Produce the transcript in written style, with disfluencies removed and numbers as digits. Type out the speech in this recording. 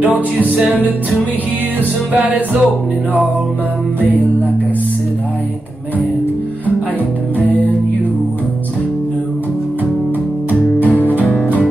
Don't you send it to me here. Somebody's opening all my mail. Like I said, I ain't the man. I ain't the man you once knew.